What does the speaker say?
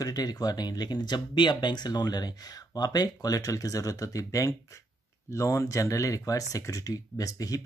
Required नहीं है, लेकिन जब भी आप बैंक से लोन ले रहे हैं वहाँ पे कोलेटरल की ज़रूरत होती है। Bank loan generally required security base पे ही।